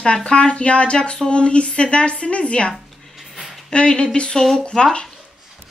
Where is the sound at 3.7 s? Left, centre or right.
Left.